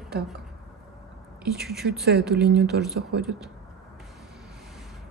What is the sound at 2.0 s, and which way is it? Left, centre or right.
Speech, right.